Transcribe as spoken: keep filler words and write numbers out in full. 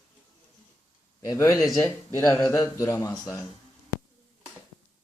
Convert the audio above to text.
Ve böylece bir arada duramazlardı.